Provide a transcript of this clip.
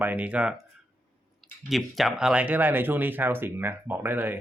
ใบนี้ก็ หยิบจับอะไรก็ได้ในช่วงนี้ชาวสิงห์นะบอกได้เลย